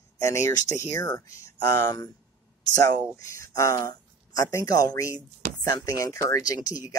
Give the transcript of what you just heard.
and ears to hear. So I think I'll read something encouraging to you guys.